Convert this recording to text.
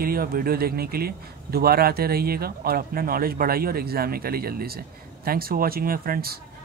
लिए और वीडियो देखने के लिए। दोबारा आते रहिएगा और अपना नॉलेज बढ़ाइए और एग्जाम निकालिए जल्दी से। Thanks for watching my friends.